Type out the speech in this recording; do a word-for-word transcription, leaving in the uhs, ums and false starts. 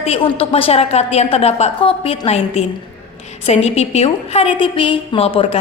Untuk masyarakat yang terdampak COVID sembilan belas. Sandy Pipiu, H D T V melaporkan.